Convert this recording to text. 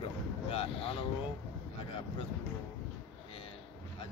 I got Honor Roll and I got Principal Roll, and I